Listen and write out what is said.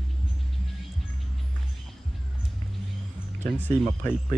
ចឹង C22។